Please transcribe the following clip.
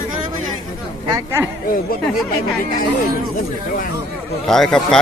ขายกัน เออ บ่ต้องเฮ็ดใบบ่ได้จ่ายเลย เงิน ขายครับ ขาย